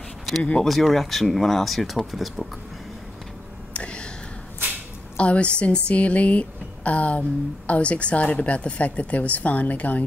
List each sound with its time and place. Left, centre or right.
0.7 s speech: centre
3.7 s a sound: left
5.1 s a woman's voice: left